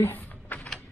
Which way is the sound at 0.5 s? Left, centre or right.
Left.